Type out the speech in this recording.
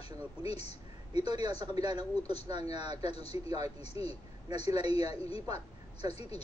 National Police. Ito ay sa kabila ng utos ng Quezon City RTC na sila ay ilipat sa City